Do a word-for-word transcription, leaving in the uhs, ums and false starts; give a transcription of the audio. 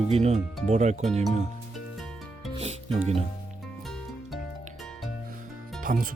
여기는 뭘 할 거냐면 여기는 방수.